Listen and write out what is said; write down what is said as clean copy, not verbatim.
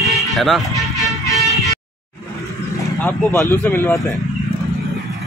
है ना। आपको भालू से मिलवाते हैं।